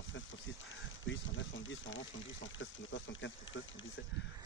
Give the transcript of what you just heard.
105, 106, 108, 109, 110, 111, 112, 113, 114, 115, 116, 117.